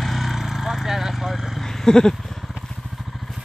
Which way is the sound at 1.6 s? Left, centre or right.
Centre.